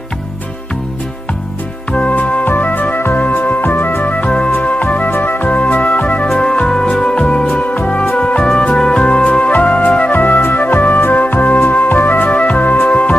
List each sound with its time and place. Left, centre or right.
1.9 s music: left
4.3 s music: left
4.5 s music: left
5.5 s music: left
12.9 s music: left